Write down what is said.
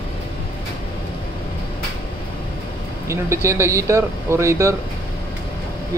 You need to change the heater or either you